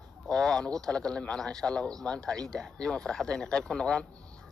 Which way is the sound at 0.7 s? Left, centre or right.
Centre.